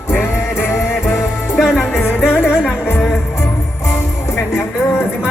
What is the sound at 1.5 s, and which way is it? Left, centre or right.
Music, centre.